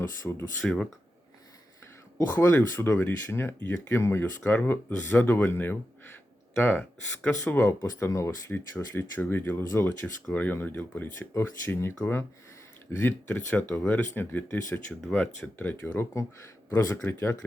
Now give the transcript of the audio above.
Суду Сивак ухвалив судове рішення, яким мою скаргу задовольнив та скасував постанову слідчого відділу Золочівського районного відділу поліції Овчиннікова від 30 вересня 2023 року про закриття.